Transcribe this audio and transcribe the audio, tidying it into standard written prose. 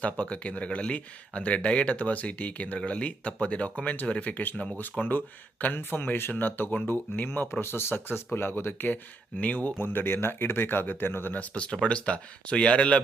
ಸ್ಥಾಪಕ ಕೇಂದ್ರಗಳಲ್ಲಿ, ಅಂದರೆ ಡಯಟ್ ಅಥವಾ ಸಿಟಿಇ ಕೇಂದ್ರಗಳಲ್ಲಿ ತಪ್ಪದೆ ಡಾಕ್ಯುಮೆಂಟ್ಸ್ ವೆರಿಫಿಕೇಶನ್ ಮುಗಿಸ್ಕೊಂಡು, ಕನ್ಫರ್ಮೇಷನ್ನ ತಗೊಂಡು ನಿಮ್ಮ ಪ್ರೊಸೆಸ್ ಸಕ್ಸಸ್ಫುಲ್ ಆಗೋದಕ್ಕೆ ನೀವು ಮುಂದಡಿಯನ್ನು ಇಡಬೇಕಾಗುತ್ತೆ ಅನ್ನೋದನ್ನು ಸ್ಪಷ್ಟಪಡಿಸ್ತಾ, ಸೊ ಯಾರೆಲ್ಲ.